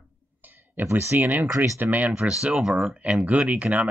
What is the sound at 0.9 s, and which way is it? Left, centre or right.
Speech, right.